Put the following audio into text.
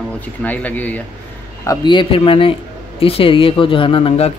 वो चिकनाई लगी हुई है। अब ये फिर मैंने इस एरिए को जो है ना नंगा।